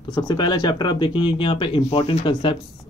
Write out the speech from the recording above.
तो सबसे पहला चैप्टर आप देखेंगे कि यहाँ पे इंपॉर्टेंट कंसेप्ट्स।